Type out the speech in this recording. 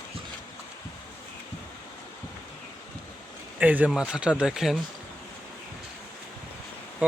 এই যে মাথাটা দেখেন।